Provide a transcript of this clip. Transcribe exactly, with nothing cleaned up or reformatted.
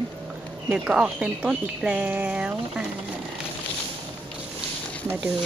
เดี๋ยวก็ออกเต็มต้นอีกแล้วอ่า มาดู